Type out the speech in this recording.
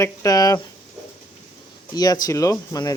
একটা ইয়া ছিল, মানে।